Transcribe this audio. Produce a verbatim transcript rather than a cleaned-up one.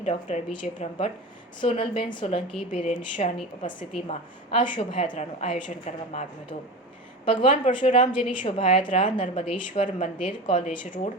Doctor બીજે બ્રહ્મભટ્ટ, સોનલબેન સોલંકી, બિરેન શાહની ઉપસ્થિતિમાં આ શોભાયાત્રાનું આયોજન કરવામાં આવ્યું હતું. ભગવાન પરશુરામજીની શોભાયાત્રા નર્મદેશ્વર મંદિર, કોલેજ રોડ.